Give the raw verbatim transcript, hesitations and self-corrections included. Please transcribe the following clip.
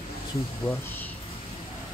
Toothbrush.